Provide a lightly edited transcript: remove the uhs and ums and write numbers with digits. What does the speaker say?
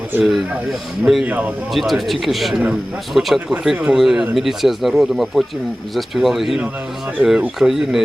Ми, діти, тільки ж спочатку крикнули "Міліція з народом", а потім заспівали гімн України.